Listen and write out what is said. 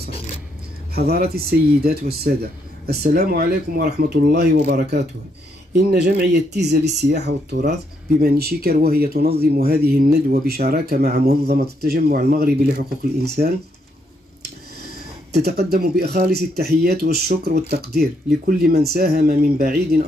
وصحبه. حضارة السيدات والسادة، السلام عليكم ورحمة الله وبركاته. إن جمعية تيزة للسياحة والتراث ببني شيكر، وهي تنظم هذه الندوة بشراكة مع منظمة التجمع المغربي لحقوق الإنسان، تتقدم بخالص التحيات والشكر والتقدير لكل من ساهم من بعيد.